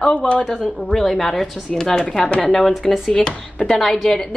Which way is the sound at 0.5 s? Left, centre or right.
Centre.